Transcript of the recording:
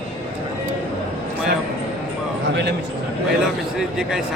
महिला मिश्रित जे काही.